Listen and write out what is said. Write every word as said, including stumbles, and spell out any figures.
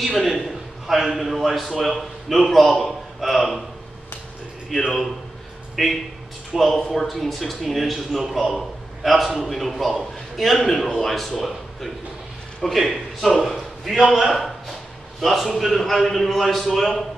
Even in highly mineralized soil, no problem. Um, you know, eight to twelve, fourteen, sixteen inches, no problem. Absolutely no problem. In mineralized soil, thank you. Okay, so V L F, not so good in highly mineralized soil.